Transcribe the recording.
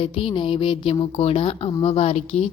ప్రతి నైవేద్యము కూడా అమ్మవారికి.